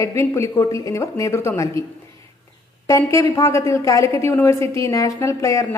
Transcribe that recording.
Edwin Pulikkottil എന്നിവർ നേതൃത്വം നൽകി. 10K വിഭാഗത്തിൽ കാലിക്കറ്റ് university national player